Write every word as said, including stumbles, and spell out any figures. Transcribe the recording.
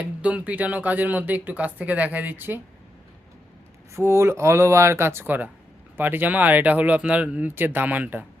একদম পিটানো কাজের মধ্যে, একটু কাছ থেকে দেখাই দিচ্ছি। ফুল অল ওভার কাজ করা পাটি জামা। আর এটা হলো আপনার নিচের দামানটা।